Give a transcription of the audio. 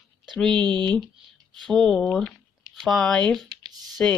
3, 4, 5, 6.